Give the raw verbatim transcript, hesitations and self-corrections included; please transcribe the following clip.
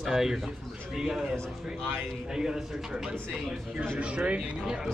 Uh, you're gone. I, let's say here's Two straight.